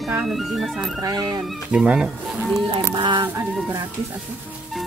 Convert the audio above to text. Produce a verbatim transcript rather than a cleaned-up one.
Kan nu hiji masantren. Di mana? Di Lembang, ah, di gratis atuh.